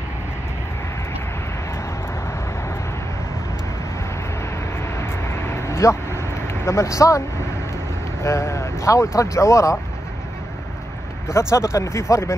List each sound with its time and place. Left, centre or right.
4.9 s vehicle: left
8.2 s speech: left
11.5 s speech: left